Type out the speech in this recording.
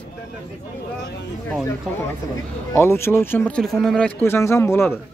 Oluvchilar uchun bir telefon nomeri aytib qo'ysangiz ham bo'ladi.